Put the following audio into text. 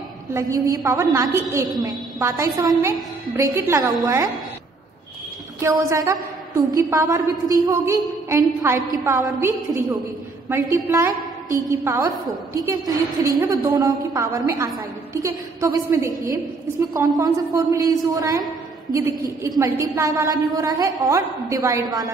लगी हुई है पावर, ना कि एक में। बात आई समझ में? ब्रैकेट लगा हुआ है, क्या हो जाएगा, 2 की पावर भी 3 होगी एंड 5 की पावर भी 3 होगी, मल्टीप्लाई t की पावर 4, ठीक है। तो ये 3 है तो दोनों की पावर में आ जाएगी, ठीक है। तो अब इसमें देखिए, इसमें कौन कौन से फॉर्मूले यूज हो रहा है, ये देखिए एक मल्टीप्लाई वाला भी हो रहा है और डिवाइड वाला।